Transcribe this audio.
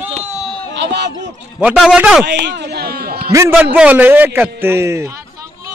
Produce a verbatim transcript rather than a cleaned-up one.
Bota bota. Min ban bol e katte.